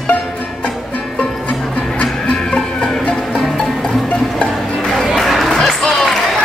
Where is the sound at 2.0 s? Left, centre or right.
Left.